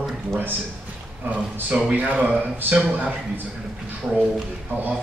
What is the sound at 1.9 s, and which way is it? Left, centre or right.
Speech, right.